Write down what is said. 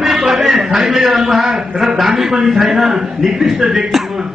पर्ने छैन यो अनुहार र दामी पनि छैन, निकृष्ट व्यक्तिमा।